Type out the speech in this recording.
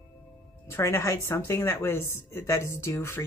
Trying to hide something that is due for